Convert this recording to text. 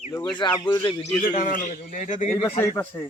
লোক হচ্ছে আব্বু ভিডিও। এই পাশে, এই পাশে।